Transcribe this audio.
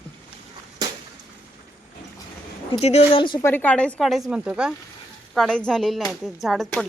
किती दिवस झाले सुपारी काढायच काढायच म्हणतो का, काढायच झालेली नाही, ते झाडच पडलं.